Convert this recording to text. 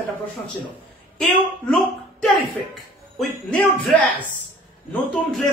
একটা প্রশ্ন ছিল। You look terrific with new dress, নতুন ড্রেস।